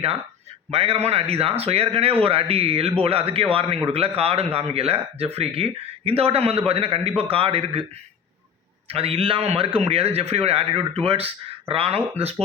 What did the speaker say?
பயங்கரமான அடி தான். ஸோ ஏற்கனவே ஒரு அடி எல்போவில், அதுக்கே வார்னிங் கொடுக்கல, கார்டும் காமிக்கல ஜெஃப்ரிக்கு. இந்த வட்டம் வந்து பார்த்தீங்கன்னா கண்டிப்பாக கார்டு இருக்குது, அது இல்லாமல் மறுக்க முடியாது. ஜெஃப்ரியோட ஆட்டிடியூட் டுவர்ட்ஸ் ராணவ் இந்த.